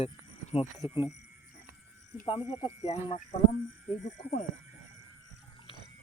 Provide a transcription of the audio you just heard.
নড়তেছে কোনে। কিন্তু আমি যে একটা চ্যাং মাছ পেলাম, এই দুঃখ করে।